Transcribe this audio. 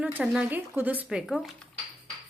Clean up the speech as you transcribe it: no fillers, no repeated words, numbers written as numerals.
ಚೆನ್ನಾಗಿ ಕುದಿಸ್ಬೇಕು.